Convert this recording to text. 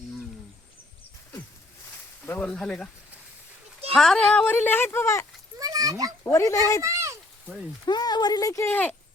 बरोबर झाले का? हा रे, वरी लय आहेत बाबा, वरी लय आहेत. होय. हा, वरी लय केळी आहे.